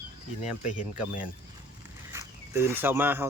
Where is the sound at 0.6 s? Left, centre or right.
Left.